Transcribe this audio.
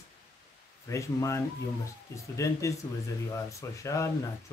Freshman university students, whether you are social, natural.